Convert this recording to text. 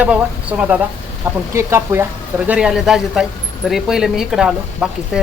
बाबा सोमा दादा, आपण केक कापूया. तर घरी आले दाजी ताई, तर हे पहिले मी इकडे आलो, बाकी ते.